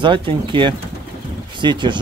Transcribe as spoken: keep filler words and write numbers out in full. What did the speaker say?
Затенькие, все тяжелые.